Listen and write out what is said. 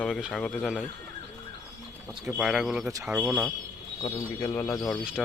সবাইকে স্বাগত জানাই। আজকে পায়রাগুলোকে ছাড়বো না, কারণ বিকেলবেলা ঝড় বৃষ্টি।